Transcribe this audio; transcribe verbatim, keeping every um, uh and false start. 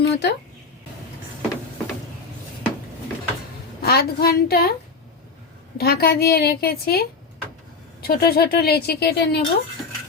মতো। আধ ঘন্টা ঢাকা দিয়ে রেখেছি। ছোট ছোট লেচি কেটে নেব।